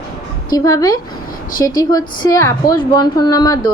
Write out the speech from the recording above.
কিভাবে? সেটি হচ্ছে আপোষ বন্টননামা।